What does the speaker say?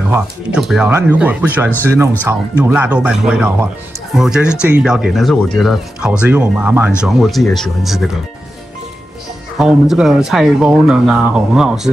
的话就不要。那你如果不喜欢吃那种炒那种辣豆瓣的味道的话，我觉得是建议不要点。但是我觉得好吃，因为我们阿嬷很喜欢，我自己也喜欢吃这个。好，我们这个菜包呢啊，很好吃。